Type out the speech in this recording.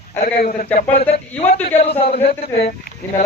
ಅದಕ್ಕಾಗಿ ಒಂದ್ಸಲ ಚಪ್ಪಾಳೆ ತಟ್ಟಿ ಇವತ್ತು ಕೆಲವು ಸಾವಿರ ಹೇಳ್ತಿದ್ರೆ ನಿಮ್ಮೆಲ್ಲ.